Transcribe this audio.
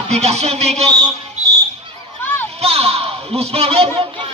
Bigas umikot. Foul. Loose forward.